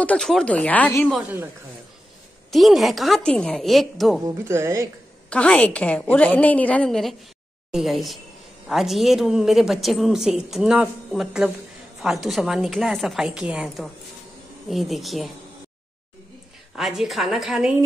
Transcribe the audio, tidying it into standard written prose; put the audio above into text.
बोतल छोड़ दो यार। 3 बोतल रखा है। 3 है? कहाँ 3 है? 1 2 वो भी तो है एक। कहाँ एक है? और नहीं नहीं रहने मेरे। गाइस आज ये रूम मेरे बच्चे के रूम से इतना मतलब फालतू सामान निकला है, सफाई किए हैं तो ये देखिए। आज ये खाना खाने ही।